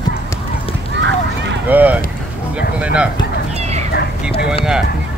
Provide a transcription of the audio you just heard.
Good. Simple enough. Keep doing that.